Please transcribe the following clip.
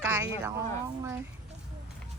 ไก่ร้องเลย